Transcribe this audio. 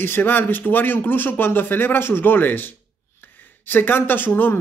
Y se va al vestuario incluso cuando celebra sus goles. Se canta su nombre.